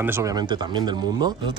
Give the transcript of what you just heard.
Grandes obviamente también del mundo.